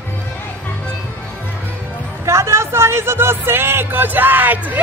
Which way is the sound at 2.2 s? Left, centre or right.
Right.